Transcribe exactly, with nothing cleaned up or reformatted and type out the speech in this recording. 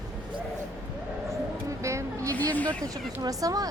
Çünkü benim yedi yirmi dört açıkmış burası ama.